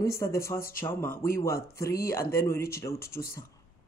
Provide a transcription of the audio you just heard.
We started the first chama, we were three, and then we reached out to